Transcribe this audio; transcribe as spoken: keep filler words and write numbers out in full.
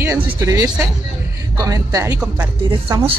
Suscribirse, comentar y compartir. Estamos.